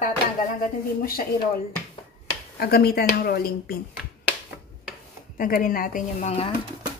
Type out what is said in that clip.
Tatanggal hanggat hindi mo siya i-roll. Gamitan ng rolling pin. Tanggalin natin yung mga